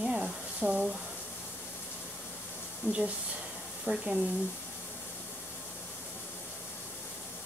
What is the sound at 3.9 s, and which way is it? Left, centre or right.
Speech, right.